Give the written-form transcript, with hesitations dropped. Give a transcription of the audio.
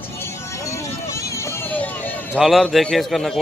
झालर देखें इसका।